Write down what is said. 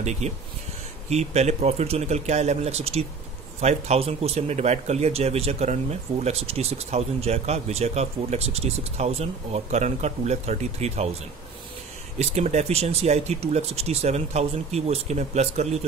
देखिए कि पहले प्रॉफिट जो निकल के आया 11,65,000 को उसे हमने डिवाइड कर लिया जय विजय करण में, 4,66,000 जय का, विजय का 4,66,000 और करण का 2,33,000। इसके में डेफिशिएंसी आई थी 2,67,000 की, वो इसके में प्लस कर ली तो।